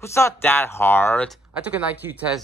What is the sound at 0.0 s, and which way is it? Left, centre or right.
Speech, centre.